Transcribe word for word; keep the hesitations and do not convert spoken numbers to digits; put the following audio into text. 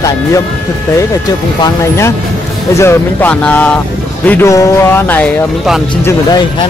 Trải nghiệm thực tế về chợ Phùng Khoang này nhá. Bây giờ Minh Toàn uh, video này Minh Toàn xin dừng ở đây. Hẹn.